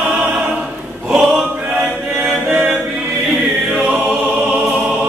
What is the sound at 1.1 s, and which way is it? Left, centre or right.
Choir, centre.